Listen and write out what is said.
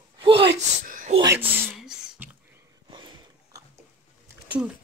What? What? Yes. Dude.